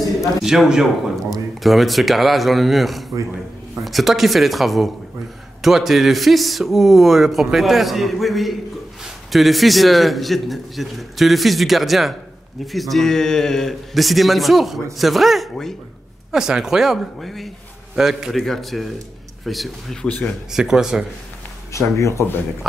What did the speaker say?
جو جو. Tu vas mettre ce carrelage dans le mur. Oui. C'est toi qui fais les travaux? Oui. Toi, tu es le fils ou le propriétaire? Oui. Tu es le fils. جدنا جدنا. Tu es le fils du gardien? Le fils de De Sidi Mansour? Oui. C'est vrai? Oui. Ah, c'est incroyable. Oui. Regarde, il faut C'est quoi ça? شنو نعملوا قبه هذاك.